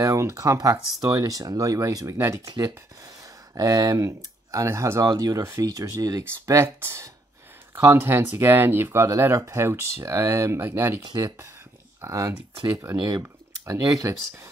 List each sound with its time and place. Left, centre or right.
0.0 s speech: right
2.1 s speech: right
2.4 s speech: right
5.0 s speech: right
6.8 s speech: right